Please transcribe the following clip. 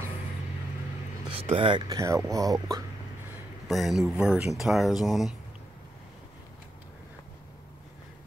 The stack, catwalk, brand new virgin tires on them.